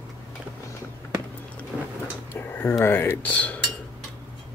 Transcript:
Alright.